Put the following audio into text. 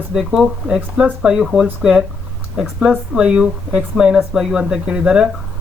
ಬೇಕು. X plus 5 whole square, x plus y, x minus y ಅಂತ ಕೇಳಿದ್ದಾರೆ.